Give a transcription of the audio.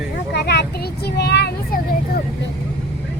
हो का, रात्रीची वेळ आणि सगळे झोपले.